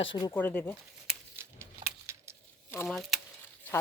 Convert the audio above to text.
শুরু করে দেবে। আমার।